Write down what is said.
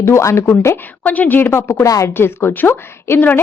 అనుకుంటే కొంచెం జీడిపప్పు కూడా యాడ్ చేసుకోవచ్చు. ఇందులోనే.